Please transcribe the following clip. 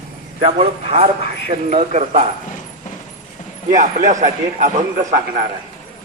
त्यामुळं फार भाषण न करता मी आपल्यासाठी एक अभंग सांगणार आहे.